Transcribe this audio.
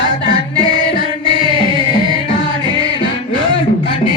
தன்னே நன்னே நானே நன்னா தன்னே.